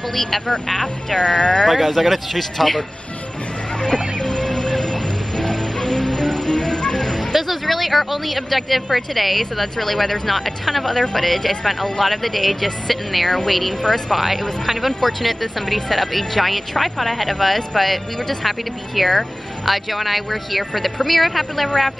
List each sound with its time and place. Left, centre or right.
0.1 s speech: centre
1.1 s speech: left
1.7 s speech: centre
3.8 s music: left
7.0 s music: centre
7.3 s speech: centre
15.0 s speech: centre